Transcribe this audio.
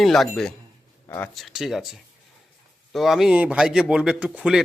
লাগবে। আচ্ছা ঠিক আছে, তো আমি ভাইকে বলবো একটু খুলে।